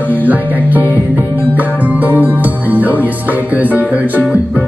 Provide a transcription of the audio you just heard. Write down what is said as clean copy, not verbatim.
You like I can, then you gotta move. I know you're scared 'cause he hurt you and broke.